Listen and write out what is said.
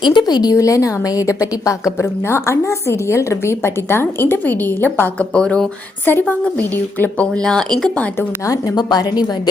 இந்த வீடியோவில் நாம் எதை பற்றி பார்க்க போகிறோம்னா, அண்ணா சீரியல் ரிவ்யூ பற்றி தான் இந்த வீடியோவில் பார்க்க போகிறோம். சரி வாங்க வீடியோக்குள்ளே போகலாம். இங்கே பார்த்தோம்னா நம்ம பரணி வந்து